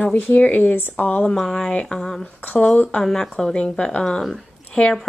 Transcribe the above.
Over here is all of my not clothing, but hair